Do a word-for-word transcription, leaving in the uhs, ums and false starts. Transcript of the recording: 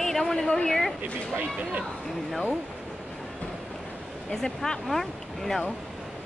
I want to go here. It be right there. No. Is it Pop Mart? No.